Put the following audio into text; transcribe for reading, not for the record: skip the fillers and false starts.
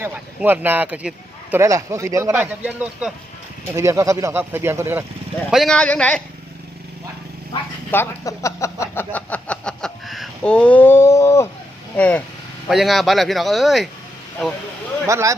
งวดหน้าก็สิตัวไหนล่ะลงทะเบียนก่อนนะ ทะเบียนรถก็ ลงทะเบียนก่อนครับพี่น้องครับทะเบียนตัวนี้ก็ได้พยังงานอย่างไหน บัตร โอ้ เออพยังงาบัตรอะไรพี่น้องเอ้ยโอ้บัตรหลาย